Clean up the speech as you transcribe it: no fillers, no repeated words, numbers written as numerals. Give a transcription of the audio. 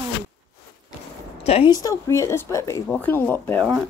So he's still free at this bit, but he's walking a lot better.